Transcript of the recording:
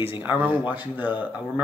I remember watching the.